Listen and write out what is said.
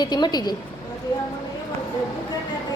મટી જાય. મને એમ જ દુખે ને.